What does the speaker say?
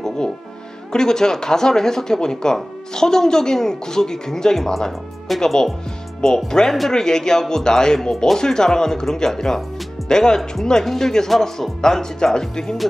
거고, 그리고 제가 가사를 해석해 보니까 서정적인 구석이 굉장히 많아요. 그러니까 뭐 브랜드를 얘기하고 나의 뭐 멋을 자랑하는 그런 게 아니라 내가 존나 힘들게 살았어. 난 진짜 아직도 힘든.